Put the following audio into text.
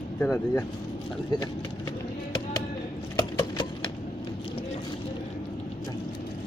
Tena dia.